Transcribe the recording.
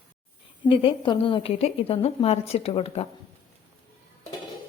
ഇനി ഇത് തുറന്ന് നോക്കിയിട്ട് ഇതൊന്ന് മറിച്ചിട്ട് കൊടുക്കാം.